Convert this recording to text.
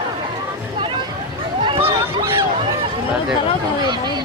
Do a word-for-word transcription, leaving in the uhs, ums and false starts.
বাজে কথা।